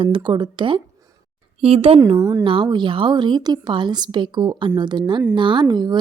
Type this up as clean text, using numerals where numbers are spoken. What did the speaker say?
ತಂದುಕೊಡುತ್ತೆ. ಇದನ್ನು ನಾವು ಯಾವ ರೀತಿ ಪಾಲಿಸಬೇಕು ಅನ್ನೋದನ್ನು ನಾನು.